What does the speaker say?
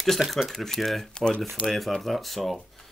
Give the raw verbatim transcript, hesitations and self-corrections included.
Just a quick review on the flavour, that's all.